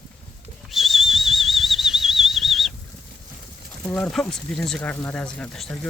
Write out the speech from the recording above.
Bunların hamısı birinci qarındadır, əziz qardaşlar.